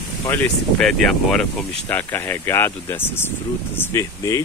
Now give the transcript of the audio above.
Olha esse pé de amora como está carregado dessas frutas vermelhas.